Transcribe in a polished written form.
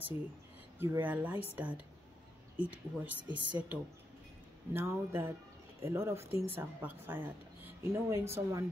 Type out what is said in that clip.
You realize that it was a setup. Now that a lot of things have backfired. You know, when someone